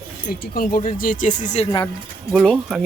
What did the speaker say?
এই টিকন বোর্ডের যে চেসিসের নাটগুলো আমি